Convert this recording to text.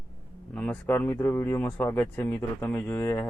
નમસ્કાર મિત્રો, વિડીયોમાં સ્વાગત છે. મિત્રો, તમે જોઈ રહ્યા